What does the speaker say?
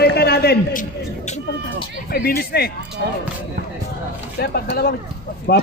Palitan natin. Ay, bilis na eh. Pag dalawang.